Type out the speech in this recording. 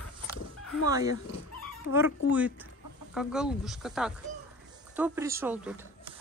Майя воркует, как голубушка. Так, кто пришел тут?